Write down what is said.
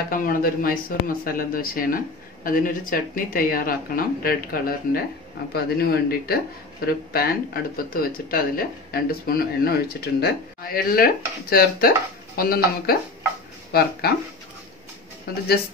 ഉണ്ടാക്കാൻ പോണത് ഒരു മൈസൂർ മസാല ദോശയാണ്. അതിനൊരു ചട്നി തയ്യാറാക്കണം, റെഡ് കളറിന്റെ. അപ്പോൾ അതിന് വേണ്ടിയിട്ട് ഒരു പാൻ അടുപ്പത്ത് വെച്ചിട്ട് അതിൽ 2 സ്പൂൺ എണ്ണ ഒഴിച്ചിട്ടുണ്ട്. എള്ള് ചേർത്ത് ഒന്ന് നമുക്ക് വറുക്കാം. അത് ജസ്റ്റ്